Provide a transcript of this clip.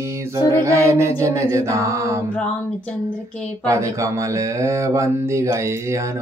सुर गए निज निज धाम। रामचंद्र के पद कमल वंदि गए।